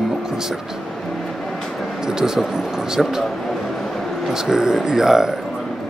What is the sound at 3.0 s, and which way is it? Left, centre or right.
Speech, centre.